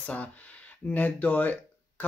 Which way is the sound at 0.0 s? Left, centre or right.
Left.